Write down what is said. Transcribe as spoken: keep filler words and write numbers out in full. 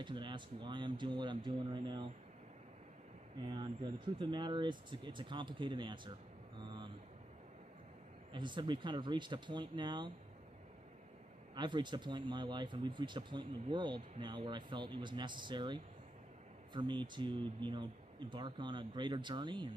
That ask why I'm doing what I'm doing right now. And uh, the truth of the matter is, it's a, it's a complicated answer. Um, as I said, we've kind of reached a point now. I've reached a point in my life, and we've reached a point in the world now where I felt it was necessary for me to, you know, embark on a greater journey and